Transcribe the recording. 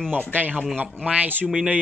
Một cây hồng ngọc mai siêu mini.